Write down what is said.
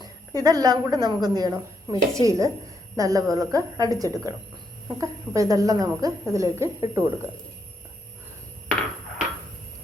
ഇതെല്ലാം കൂടി നമുക്ക് എന്ത് ചെയ്യണം, മിക്സിയിൽ നല്ലപോലൊക്കെ അടിച്ചെടുക്കണം. ഓക്കെ, അപ്പോൾ ഇതെല്ലാം നമുക്ക് ഇതിലേക്ക് ഇട്ട് കൊടുക്കാം.